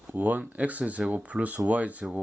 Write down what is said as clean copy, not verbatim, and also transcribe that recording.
원 x제곱 플러스 y제곱.